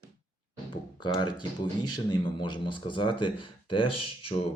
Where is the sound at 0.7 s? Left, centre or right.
Centre.